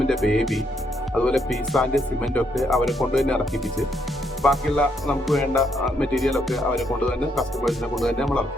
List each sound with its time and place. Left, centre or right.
0.1 s speech: centre